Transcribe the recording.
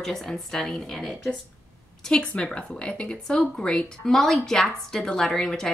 And stunning, and it just takes my breath away. I think it's so great. Molly Jacks did the lettering, which I